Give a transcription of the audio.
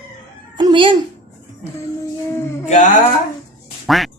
Ano ba yan? Ga.